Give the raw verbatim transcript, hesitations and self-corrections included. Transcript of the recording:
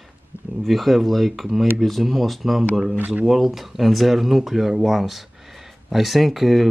We have like maybe the most number in the world, and they are nuclear ones. I think uh,